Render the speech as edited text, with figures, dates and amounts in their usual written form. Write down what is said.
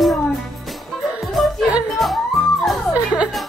No.